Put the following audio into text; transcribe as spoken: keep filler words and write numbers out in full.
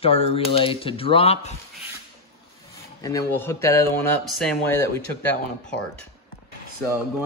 Starter relay to drop. And then we'll hook that other one up same way that we took that one apart. So going